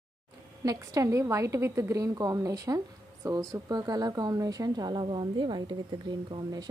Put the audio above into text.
Next అండి, white with green combination. So super colour combination, చాలా బాగుంది white with green combination.